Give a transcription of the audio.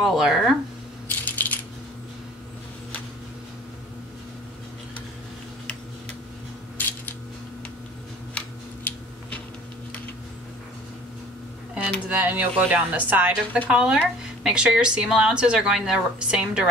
Collar. And then you'll go down the side of the collar. Make sure your seam allowances are going the same direction.